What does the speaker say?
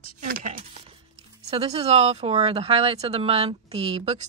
Okay, so this is all for the highlights of the month, the books